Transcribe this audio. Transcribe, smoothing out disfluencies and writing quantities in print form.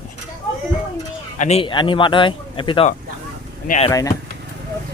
อันนี้มอดเลยไอพี่โตอันนี้อะไรนะ